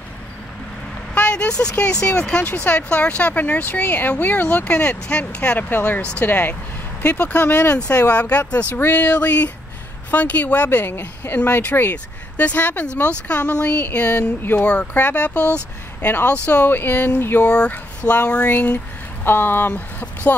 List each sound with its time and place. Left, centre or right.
1.1 s vehicle: centre
1.6 s speech: centre; by 17.5 s left
17.5 s speech: left
19.2 s speech: left